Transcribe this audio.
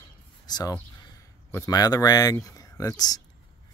So with my other rag, let's